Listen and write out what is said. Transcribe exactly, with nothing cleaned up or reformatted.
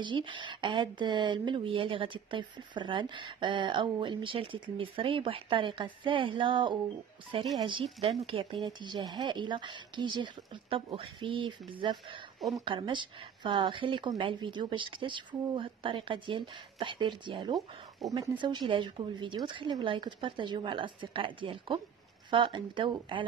عجين هاد الملويه اللي غادي تطيب في الفران أو المشلتت المصري بواحد الطريقة سهلة وسريعة جدا، وكيعطي نتيجة هائلة، كيجي رطب وخفيف بزاف ومقرمش. فخليكم مع الفيديو باش تكتشفوا هاد الطريقة ديال التحضير ديالو، وما تنساوش إلى عجبكم الفيديو تخليو لايك وتبارطاجيو مع الأصدقاء ديالكم. فنبداو على.